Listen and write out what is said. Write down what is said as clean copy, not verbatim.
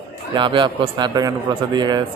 यहाँ पे आपको स्नैपड्रैगन प्रोसेसर दिया गया है।